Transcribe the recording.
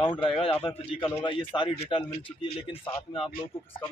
Ground रहेगा, यहाँ पर फिजिकल होगा, ये सारी डिटेल मिल चुकी है। लेकिन साथ में आप लोगों को।